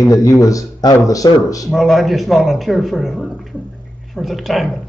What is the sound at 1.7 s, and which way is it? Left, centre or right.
Speech, centre.